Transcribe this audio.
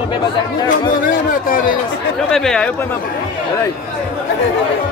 Não tomou nem a metade ainda. Deixa eu beber, aí eu ponho mais um pouquinho. Peraí.